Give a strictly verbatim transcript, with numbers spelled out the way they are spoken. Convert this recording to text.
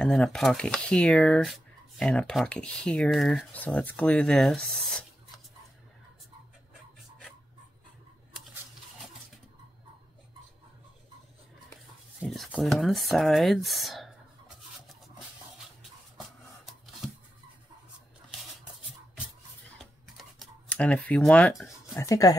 And then a pocket here and a pocket here. So let's glue this. You just glue it on the sides. And if you want, I think I